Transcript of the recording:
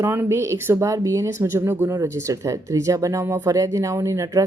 3(2), 112 BNS મુજબનો ગુનો register થયો. ત્રીજા બનાવમાં ફરિયાદી નાઓની નટરાજ.